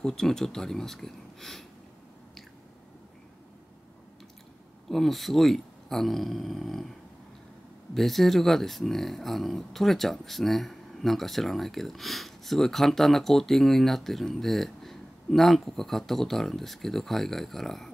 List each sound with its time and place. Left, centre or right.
0.0 s speech: centre
4.8 s speech: centre
7.9 s speech: centre